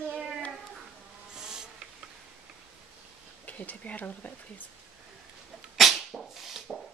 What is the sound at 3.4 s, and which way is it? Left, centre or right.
Speech, left.